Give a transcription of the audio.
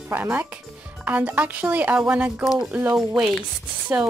Primark, and actually I want to go low waist, so